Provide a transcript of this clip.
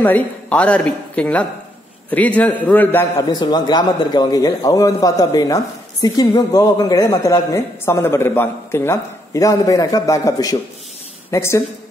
மாதிரி ஆர்ஆர்பி, ஓகேங்களா, regional rural bank அப்படின்னு சொல்லுவாங்க, கிராமத்தில் இருக்க வங்கிகள். அவங்க வந்து பார்த்தோம் அப்படின்னா சிக்கிமுக்கும் கோவாக்கும் கிடையாது, மற்ற எல்லாருக்குமே சம்மந்தப்பட்டிருப்பாங்க. ஓகேங்களா? இதான் வந்து பார்த்தீங்கன்னாக்கா bank of issue. Next.